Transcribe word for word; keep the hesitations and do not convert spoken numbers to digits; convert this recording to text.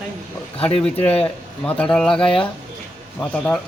খাটের ভিতরে মাথাটা লাগায়া মাথাটা।